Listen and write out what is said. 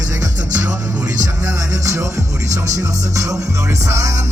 같았죠. 우리 장난 아니었죠. 우리 정신없었죠. 너를 사랑한.